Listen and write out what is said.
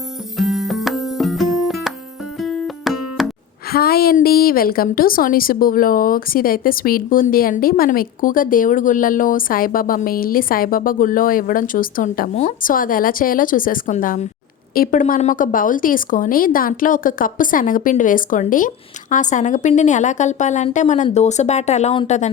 Hi అండి, welcome to Sony Subbu vlogs. ఇదైతే sweet boondi అండి. మనం ఎక్కువగా దేవుడి గుళ్ళల్లో సాయిబాబా, మెయిన్లీ సాయిబాబా గుళ్ళో ఇవ్వడం చూస్తూ ఉంటాము. సో అది ఎలా చేయాలో చూసేసుకుందాం. ఇప్పుడు మనం ఒక బౌల్ తీసుకొని దాంట్లో ఒక కప్పు శనగపిండి వేసుకోండి. ఆ శనగపిండిని ఎలా కలపాలంటే మనం దోశ బ్యాటర్ ఎలా ఉంటుందండి.